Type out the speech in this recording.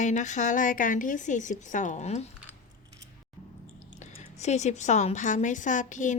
นะคะ รายการที่ 42 42 พระไม่ทราบที่